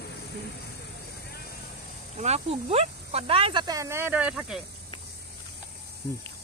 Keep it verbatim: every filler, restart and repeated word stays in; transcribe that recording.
আমাৰ সুখবোৰ সদায় যাতে এনেদৰে থাকে।